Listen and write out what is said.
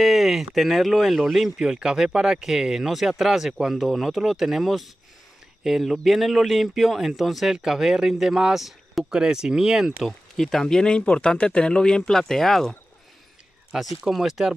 Tenerlo en lo limpio, el café, para que no se atrase. Cuando nosotros lo tenemos bien en lo limpio, entonces el café rinde más su crecimiento. Y también es importante tenerlo bien plateado, así como este árbol.